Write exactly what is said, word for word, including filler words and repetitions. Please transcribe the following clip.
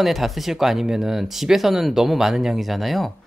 다 쓰실 거 아니면은 집에서는 너무 많은 양이잖아요.